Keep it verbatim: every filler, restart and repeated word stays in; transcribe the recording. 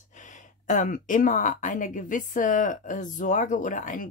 ähm, immer eine gewisse äh, Sorge oder ein